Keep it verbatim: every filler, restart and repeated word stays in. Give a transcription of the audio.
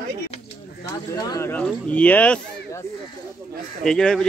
Yes. ये।